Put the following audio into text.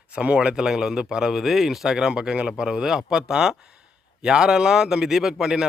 சமூக வலைத்தளங்களில் வந்து பரவுது, இன்ஸ்டாகிராம் பக்கங்களில் பரவுது. அப்போ தான் யாரெல்லாம் தம்பி தீபக் பாண்டியனை